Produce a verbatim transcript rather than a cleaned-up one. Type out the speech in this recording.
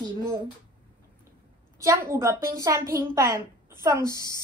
题目：将五个冰山拼板放。